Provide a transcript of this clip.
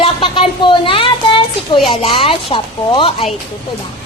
Palakpakan po natin si Kuya Lan. Siya po ay tutula.